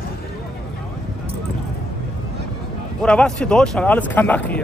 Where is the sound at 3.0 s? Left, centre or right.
Centre.